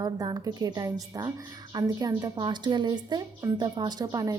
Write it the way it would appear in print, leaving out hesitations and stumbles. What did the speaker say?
Hour దానికే కేటాయిస్తా. అందుకే అంత ఫాస్ట్గా లేస్తే అంత ఫాస్ట్గా పని.